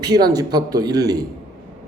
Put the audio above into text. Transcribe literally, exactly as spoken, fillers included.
P란 집합도 일, 이.